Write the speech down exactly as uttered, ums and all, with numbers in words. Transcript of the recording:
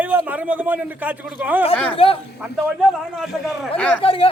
தெய்வம் மருமுகமா நின்று காட்சி கொடுக்கும். அந்த உடனே வாங்க ஆட்டக்காரர். உட்காருங்க.